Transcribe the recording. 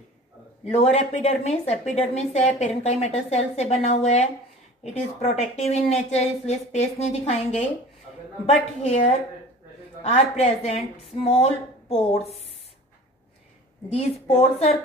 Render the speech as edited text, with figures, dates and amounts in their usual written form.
Lower epidermis, epidermis है, पेरेन्काइमेटस cell से बना हुआ है। It is protective in nature, इसलिए स्पेस नहीं दिखाएंगे। But here are present small pores. These pores are